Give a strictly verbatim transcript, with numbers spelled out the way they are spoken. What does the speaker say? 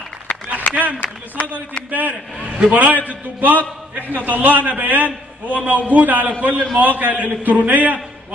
الأحكام اللي صدرت امبارح ببراءة الضباط، إحنا طلعنا بيان هو موجود على كل المواقع الإلكترونية.